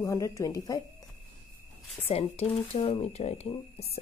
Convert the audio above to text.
225 centimeter, meter, I think.